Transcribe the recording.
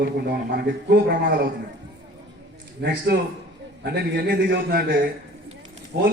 కోరుకుంటా ఉన్నాం. మనకి ఎక్కువ ప్రమాదాలు అవుతున్నాయి. నెక్స్ట్ అంటే నీకు ఎన్ని ఎందుకు చదువుతున్నా అంటే.